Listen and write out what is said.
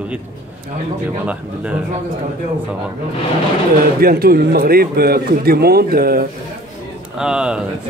Rythme. Et voilà, الحمد لله, ça va. Bientôt المغرب, Coupe du Monde. Ah.